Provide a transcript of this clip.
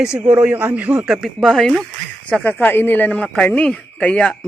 Siguro yung aming mga kapitbahay, no? Sa kakain nila ng mga karne. Kaya